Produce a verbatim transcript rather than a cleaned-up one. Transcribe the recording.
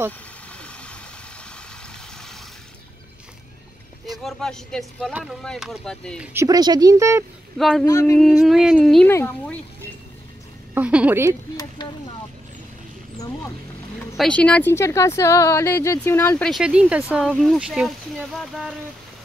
E vorba și de spălat, nu mai e vorba de... Și președinte? Nu e nimeni? A murit. A murit? Păi și n-ați încercat să alegeți un alt președinte, să nu știu. Altcineva, dar...